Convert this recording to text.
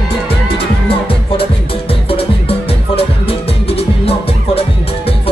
Big bang, big bang, now bang for the bang, bang for the bang, bang for the bang, big bang, big bang, now bang for the bang, bang for.